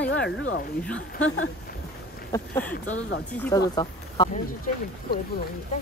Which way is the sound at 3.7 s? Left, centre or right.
Centre.